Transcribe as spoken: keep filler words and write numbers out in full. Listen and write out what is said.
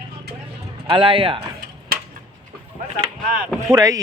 อะไรอ่ะ ผู้ใด